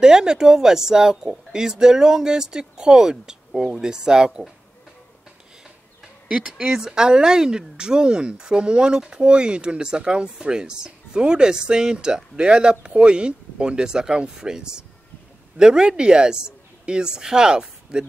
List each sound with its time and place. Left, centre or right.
0.0 s speech: centre
6.2 s a woman's voice: centre